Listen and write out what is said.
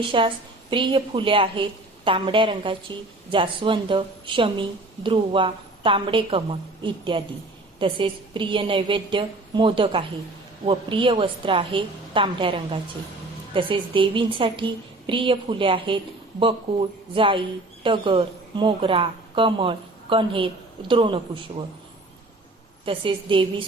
गणेशास प्रिय फुले आहेत तांबड्या रंगाची, जास्वंद, शमी, ध्रुवा, तांबडे कमळ इत्यादी. तसेच प्रिय नैवेद्य मोदक आहे व प्रिय वस्त्र आहे तांबड्या रंगाचे. तसेच देवींसाठी प्रिय फुले आहेत बकुळ, जाई, तगर, मोगरा, कमळ, कन्हेर, द्रोणपुष्प. तसेच देवी.